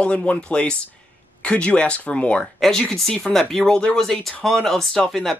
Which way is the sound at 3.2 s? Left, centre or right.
Centre.